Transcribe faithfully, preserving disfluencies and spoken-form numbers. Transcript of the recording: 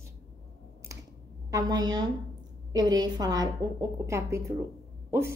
Amanhã eu irei falar o, o, o capítulo. O